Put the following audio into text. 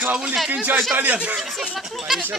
La unii când ai talent.